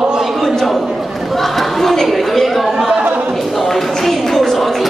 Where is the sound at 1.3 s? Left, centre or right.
Centre.